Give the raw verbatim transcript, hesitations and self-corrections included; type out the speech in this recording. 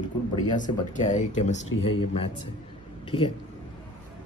बिल्कुल बढ़िया से बन के आया। ये केमिस्ट्री है, ये मैथ्स है, ठीक है।